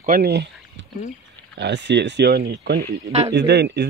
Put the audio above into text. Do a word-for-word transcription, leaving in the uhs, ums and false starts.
Kwani Hmm? ah, si, sioni. Kwani is there is.